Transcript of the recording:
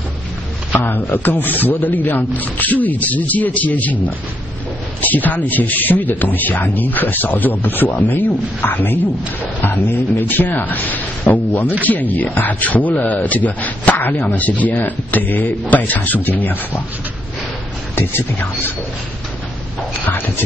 啊，跟佛的力量最直接接近的。其他那些虚的东西啊，宁可少做不做，没用啊，没用啊！每天啊，我们建议啊，除了这个大量的时间得拜忏诵经念佛，得这个样子啊，得这。